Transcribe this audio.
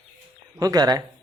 શું કરે?